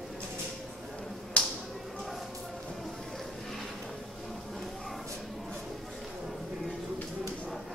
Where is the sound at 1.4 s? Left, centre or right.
Left.